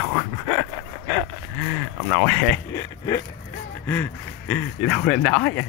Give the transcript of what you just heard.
Ông nội đi đâu lên đó vậy?